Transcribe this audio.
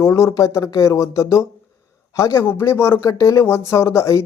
700 ರೂಪಾಯಿ ತನಕ ಇರುವಂಥದ್ದು. ಹಾಗೆ ಹುಬ್ಬಳ್ಳಿ ಮಾರುಕಟ್ಟೆಯಲ್ಲಿ 1500.